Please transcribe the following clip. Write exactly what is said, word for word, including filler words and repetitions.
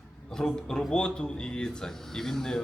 Роб- роботу і це. І він не.